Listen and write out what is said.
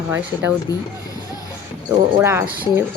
হয় সেটাও দিই। তো ওরা আসে।